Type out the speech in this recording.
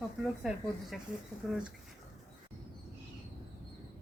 పప్పులోకి సరిపోద్ది చెక్కలు ఒక రోజుకి.